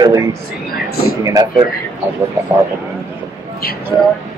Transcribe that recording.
Really making an effort. I work at Marvel doing.